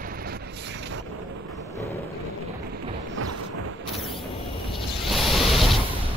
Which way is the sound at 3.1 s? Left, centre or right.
Right.